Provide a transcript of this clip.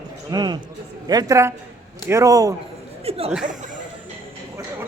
ಹೇಳ್ತೀರಾ ಇವರು?